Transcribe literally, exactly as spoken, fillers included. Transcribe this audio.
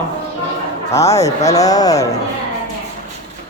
ไปไปเลย